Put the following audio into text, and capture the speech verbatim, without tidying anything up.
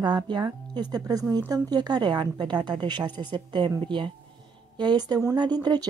Arabia este prăznuită în fiecare an pe data de șase septembrie. Ea este una dintre cele